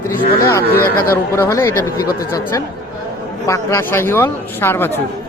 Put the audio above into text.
30 বলে আর 2-1 হাজার উপরে হলে এটা বিক্রি করতে চাচ্ছেন। পাকড়া শাহিওয়াল সার বাছুর।